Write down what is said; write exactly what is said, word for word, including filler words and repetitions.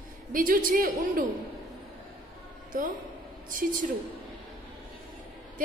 બીજું છે ઊંડું, તો છીછરું.